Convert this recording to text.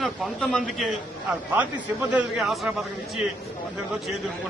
కొంతమందికి ఆ పార్టీ సింపథైజర్కి ఆసరా పథకం ఇచ్చి దాంతో చేతులు.